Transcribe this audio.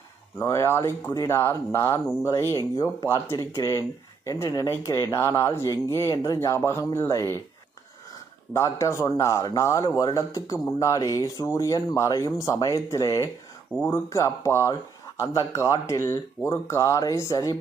நோயாளி கூறினார், நான் உங்களை எங்கேயோ பார்த்திருக்கிறேன் என்று நினைக்கிறேன், ஆனால் எங்கே என்று ஞாபகமில்லை. டாக்டர் சொன்னார், 4 வருடத்துக்கு முன்னாடி சூரியன் மறையும் சமயத்திலே ஊருக்கு அப்பால் அந்த காட்டில் ஒரு காரை சரி.